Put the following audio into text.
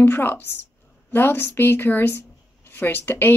Props, loudspeakers, first aid.